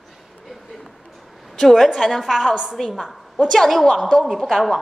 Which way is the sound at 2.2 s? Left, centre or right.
Centre.